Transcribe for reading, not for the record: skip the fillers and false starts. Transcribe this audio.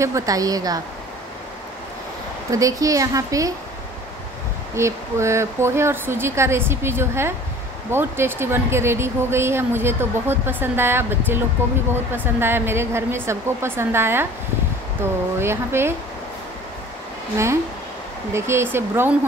बताइएगा। तो देखिए यहाँ पे ये पोहे और सूजी का रेसिपी जो है बहुत टेस्टी बन के रेडी हो गई है। मुझे तो बहुत पसंद आया, बच्चे लोग को भी बहुत पसंद आया, मेरे घर में सबको पसंद आया। तो यहाँ पे मैं देखिए इसे ब्राउन।